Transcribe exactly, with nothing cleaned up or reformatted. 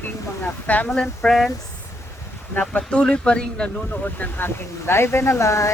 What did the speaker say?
Aking mga family and friends na patuloy pa rin nanonood ng aking Live and Alive.